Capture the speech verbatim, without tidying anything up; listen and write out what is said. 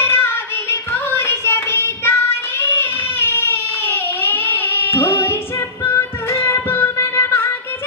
രാവിലെ പോരിശ ബീതാനേ. പോരിശപ്പൂത്തുള്ള പൂമണമാകെ.